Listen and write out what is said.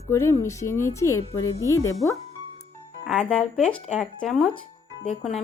করে মিশিয়ে নিয়েছি। এরপরে দিয়ে দেব আদার পেস্ট 1 চামচ। দেখুন, আমি।